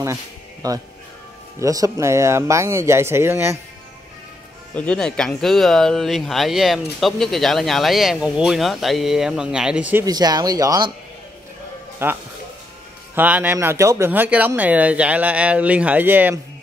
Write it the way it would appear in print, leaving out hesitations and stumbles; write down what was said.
Nè. Rồi. Giỏ súp này bán vài xị đó nha. Cô chú này cần cứ liên hệ với em, tốt nhất là chạy là nhà lấy em còn vui nữa, tại vì em còn ngại đi ship đi xa mấy cái vỏ lắm. Đó. Thôi anh em nào chốt được hết cái đống này chạy là liên hệ với em.